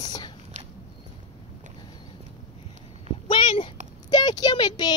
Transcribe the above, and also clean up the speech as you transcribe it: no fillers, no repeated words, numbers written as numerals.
When the human being.